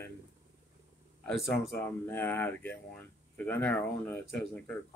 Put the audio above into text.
And I just told him, man, I had to get one because I never owned a Tesla Kurt.